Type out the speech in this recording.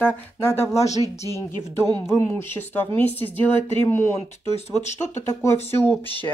Надо вложить деньги в дом, в имущество, вместе сделать ремонт. То есть вот что-то такое всеобщее.